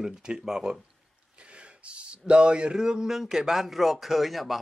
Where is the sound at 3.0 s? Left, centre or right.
Centre.